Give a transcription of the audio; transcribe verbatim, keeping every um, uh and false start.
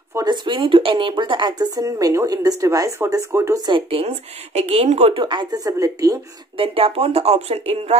For this, we need to enable the access menu in this device. For this, go to settings, again go to accessibility, then tap on the option inDrive.